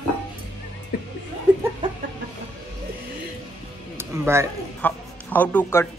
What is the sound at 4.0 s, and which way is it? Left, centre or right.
Speech, centre.